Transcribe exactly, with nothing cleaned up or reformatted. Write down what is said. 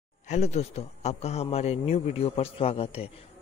Hello दोस्तों, आपका हमारे न्यू वीडियो पर स्वागत है।